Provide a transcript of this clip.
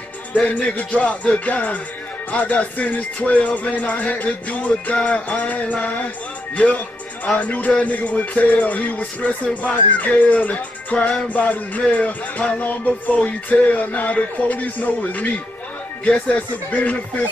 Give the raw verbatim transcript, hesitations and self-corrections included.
That nigga dropped the dime. I got sentenced twelve and I had to do a dime. I ain't lying. Yeah, I knew that nigga would tell. He was stressing about his girl and crying about his mail. How long before he tell? Now the police know it's me. Guess that's a benefit.